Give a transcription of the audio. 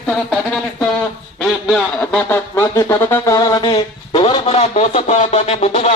10,000 ఇస్తాము, మాకు ఈ పథకం కావాలని ఎవరు కూడా మోసపోవద్దని ముందుగా.